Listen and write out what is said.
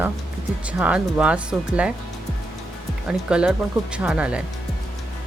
किती छान वास सुटलाय आणि कलर पण खूप छान आलाय.